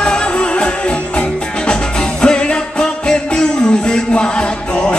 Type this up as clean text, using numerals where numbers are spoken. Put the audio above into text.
Play that funky music, white boy.